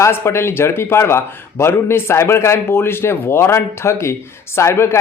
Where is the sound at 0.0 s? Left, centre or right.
Left.